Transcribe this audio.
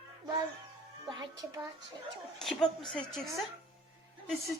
Ben kibat seçiyorum. Kibat mı seçeceksin? Ne seçeceksin?